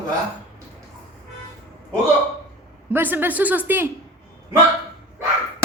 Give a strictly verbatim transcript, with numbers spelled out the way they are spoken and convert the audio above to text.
ಹೋಗು. ಬರ್ಸು ಬರ್ಸು ಸ್ವಸ್ತಿ. ಮ.